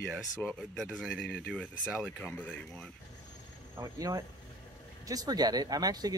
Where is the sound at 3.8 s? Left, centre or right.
Right.